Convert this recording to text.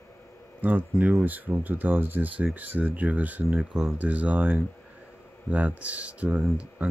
Not new, it's from 2006, the Jefferson Nickel design. That's